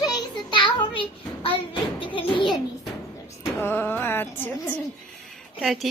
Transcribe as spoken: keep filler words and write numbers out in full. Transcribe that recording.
হয়ে গেছে, তাও আমি অল্প একটুখানি ইয়ে নিয়েছি। ও আচ্ছা আচ্ছা, তাই ঠিক।